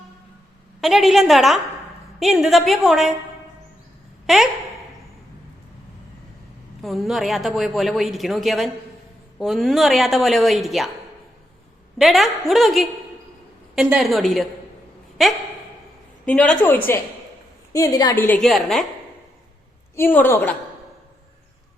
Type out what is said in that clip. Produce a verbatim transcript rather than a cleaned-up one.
അതിന്റെ അടിയിൽ എന്താടാ? നീ എന്ത് തപ്പിയാ പോണേ? ഏ, ഒന്നും അറിയാത്ത പോയ പോലെ പോയി ഇരിക്കണ നോക്കിയവൻ. ഒന്നും അറിയാത്ത പോലെ പോയി ഇരിക്ക. ഡേടാ, ഇങ്ങോട്ട് നോക്കി. എന്തായിരുന്നു അടിയില്? ഏ, നിന്നോടാ ചോദിച്ചേ, നീ എന്തിനാ അടിയിലേക്ക് കയറണേ? ഇങ്ങോട്ട് നോക്കടാ.